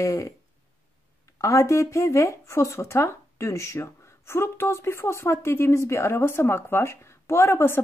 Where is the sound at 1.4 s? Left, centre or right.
Left.